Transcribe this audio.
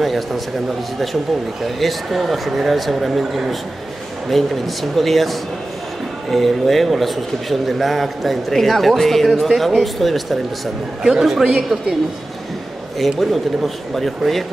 Ya están sacando licitación pública. Esto va a generar seguramente unos 20, 25 días. Luego la suscripción del acta, entrega de ¿En agosto, terreno. Cree usted? Agosto debe estar empezando. ¿Qué otros proyectos tiene? Bueno, tenemos varios proyectos.